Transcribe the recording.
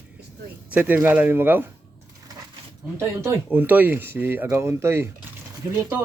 Istoy. Sa ngalan nimo gaw? Untoy, untoy. Untoy, si Agaw Untoy. Julito.